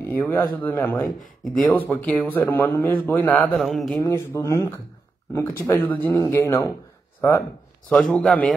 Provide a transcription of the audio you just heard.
Eu e a ajuda da minha mãe e Deus, porque o ser humano não me ajudou em nada, não. Ninguém me ajudou nunca. Nunca tive ajuda de ninguém, não, sabe? Só julgamento.